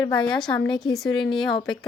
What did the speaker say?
ভাইয়া সামনে খিচুড়ি নিয়ে অপেক্ষা।